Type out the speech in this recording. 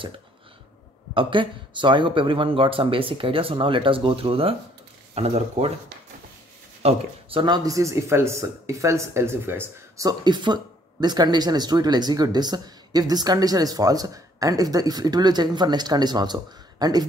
It. Okay, so I hope everyone got some basic idea. So now let us go through the another code. Okay, so now this is if else, if else, else if, guys. So if this condition is true, it will execute this. If this condition is false, and if it will be checking for next condition also. And if